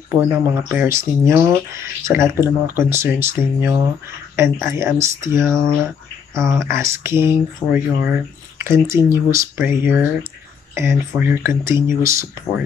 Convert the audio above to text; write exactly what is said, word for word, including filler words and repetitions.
Po ng mga prayers ninyo, sa lahat po ng mga concerns ninyo, and I am still uh, asking for your continuous prayer and for your continuous support.